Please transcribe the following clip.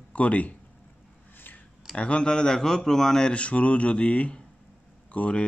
করি। এখন তাহলে দেখো, প্রমাণের শুরু যদি করে।